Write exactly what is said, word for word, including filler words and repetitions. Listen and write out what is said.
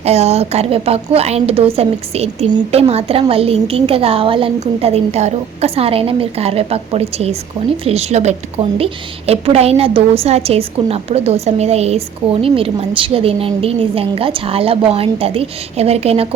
కరివేపాకు and dosa mix తింటే మాత్రం వాళ్ళు ఇంకింకా కావాలనుకుంటా తింటారు. ఒక్కసారైనా మీరు కరివేపాకు పొడి చేసుకొని ఫ్రిడ్జ్లో పెట్టుకోండి. ఎప్పుడైనా దోశ చేసుకున్నప్పుడు దోశ మీద వేసుకొని మీరు మంచిగా తినండి. నిజంగా చాలా బాగుంటుంది. ఎవరికైనా.